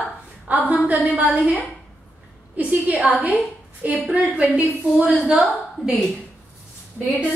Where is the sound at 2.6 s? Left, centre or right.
Right.